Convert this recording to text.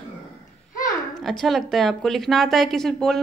हाँ। अच्छा लगता है आपको? लिखना आता है कि सिर्फ बोलना?